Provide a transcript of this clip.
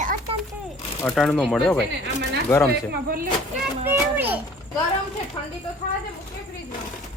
અટાણું નો મળે હો ભાઈ. આમાં નાસ્તો ગરમ છે. એકમાં ભર લે, એકમાં ગરમ છે, ઠંડી તો થવા દે, મૂકે ફ્રીજમાં.